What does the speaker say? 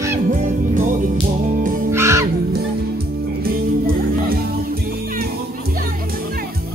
Hurt more than one way. Don't you worry, I'll be okay.